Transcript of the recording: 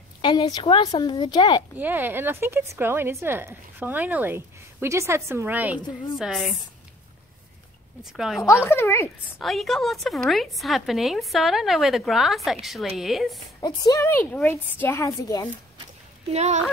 And there's grass under the dirt. Yeah, and I think it's growing, isn't it? Finally. We just had some rain, so it's growing well. Oh, look at the roots. Oh, you got lots of roots happening, so I don't know where the grass actually is. Let's see how many roots Jet has again. No.